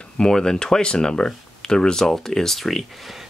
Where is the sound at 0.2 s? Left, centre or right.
Centre.